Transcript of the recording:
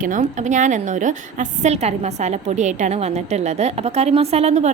അപ്പോൾ ഞാൻ എന്നൊരു അസൽ കറി മസാല പൊടിയായിട്ടാണ് വന്നിട്ടുള്ളത്. അപ്പോൾ കറി മസാല എന്ന്